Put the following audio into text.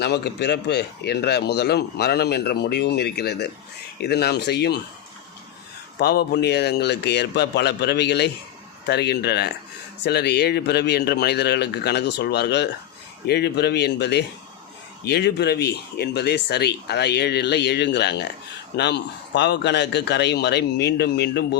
நமக்கு பிறப்பு என்ற முதலும் மரணம் என்ற முடிவும் இருக்கிறது. இது நாம் செய்யும் பாவ புண்ணியங்களுக்கு ஏற்ப பல பிறவிகளை தருகின்றன. சிலர் 7 பிறவி என்று மனிதர்களுக்கு கணக்கு சொல்வார்கள். 7 பிறவி என்பதே 7 பிறவி என்பதே சரி. அதான் 7 இல்லை 7ங்கிறாங்க. நாம் பாவக்கணக்கு கரையும் வரை மீண்டும் மீண்டும்.